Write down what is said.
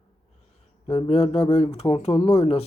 Yani biraz daha böyle kontrollü oynasın.